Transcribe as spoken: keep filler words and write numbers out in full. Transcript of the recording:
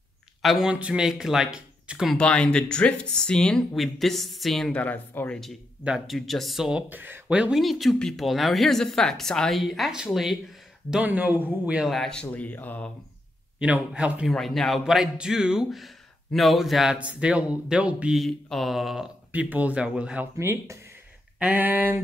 I want to make like to combine the drift scene with this scene that I've already, that you just saw. Well, we need two people. Now here's a fact. I actually don't know who will actually, uh, you know, help me right now, but I do know that there'll, there'll be, uh, people that will help me. And